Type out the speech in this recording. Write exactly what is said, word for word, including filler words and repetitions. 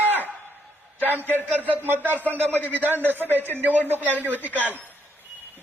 जामखेड कर्जत मतदारसंघामध्ये विधानसभेची निवडणूक लागली होती काल.